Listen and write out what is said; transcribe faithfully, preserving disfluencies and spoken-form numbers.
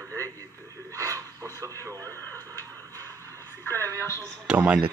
Collègue et de François Choron. C'est quoi la meilleure chanson? Don't mind the